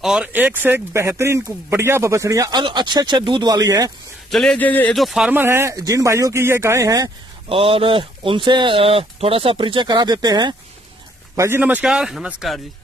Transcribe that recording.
और एक से एक बेहतरीन बढ़िया बछड़ियां और अच्छे अच्छे दूध वाली हैं। चलिए ये जो फार्मर हैं, जिन भाइयों की ये गाय हैं, और उनसे थोड़ा सा परिचय करा देते हैं। भाई जी नमस्कार। नमस्कार जी।